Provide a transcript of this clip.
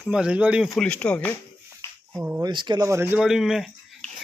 हमारे रजवाड़ी में full stock है। और इसके अलावा रजवाड़ी में।